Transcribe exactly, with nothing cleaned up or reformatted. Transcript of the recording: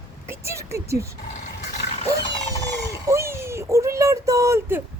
Gıcır gıcır. Oy, oy, oralar dağıldı.